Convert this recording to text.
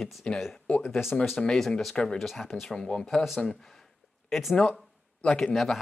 You know, this most amazing discovery just happens from one person. It's not like it never